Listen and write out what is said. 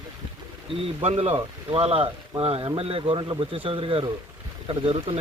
ఈ ఇబ్బందిలో ఇవాళ మన ఎమ్మెల్యే గోరంట్ల బుచ్చయ్య చౌదరి గారు ఇక్కడ జరుగుతున్న